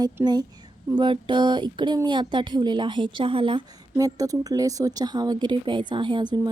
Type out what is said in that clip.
माहीत नाही. बट इकडे मी आता ठेवलेला आहे चहाला. मी आत्ताच उठले, सो चहा वगैरे प्यायचा आहे अजून.